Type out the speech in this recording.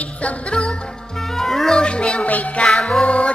Вдруг нужным быть кому.